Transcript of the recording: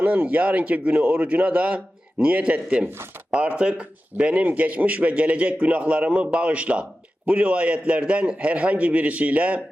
Yarınki günü orucuna da niyet ettim. Artık benim geçmiş ve gelecek günahlarımı bağışla. Bu rivayetlerden herhangi birisiyle.